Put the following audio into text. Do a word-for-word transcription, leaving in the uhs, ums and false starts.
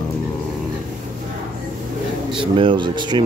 Um, smells extremely.